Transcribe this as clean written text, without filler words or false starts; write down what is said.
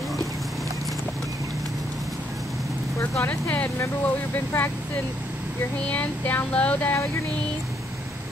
Work on his head. Remember what we've been practicing. Your hands down low, down at your knees.